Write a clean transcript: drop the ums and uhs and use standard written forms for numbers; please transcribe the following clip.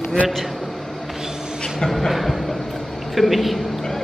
Wird. Für mich.